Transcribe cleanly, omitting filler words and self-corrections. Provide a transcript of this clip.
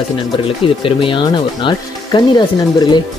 நண்பர்களுக்கு இது பெருமையான ஒரு நாள். கன்னிராசி நண்பர்களே,